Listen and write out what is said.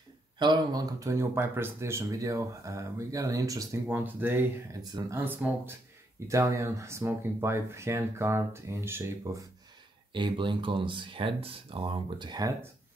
Hello and welcome to a new pipe presentation video. We got an interesting one today. It's an unsmoked Italian smoking pipe, hand carved in shape of Abe Lincoln's head along with the hat.